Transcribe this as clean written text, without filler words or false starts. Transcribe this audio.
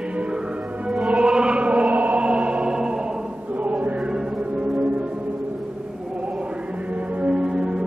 Non posso più.